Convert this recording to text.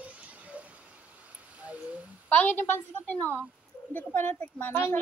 Ayun. Pangit yung pansit ko, Tino. Hindi ko pa natikman. Pangit.